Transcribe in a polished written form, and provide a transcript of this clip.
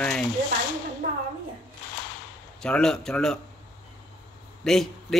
Đây. Bắn bom ấy nhỉ? Cho nó lượm, cho nó lượm. Đi, đi.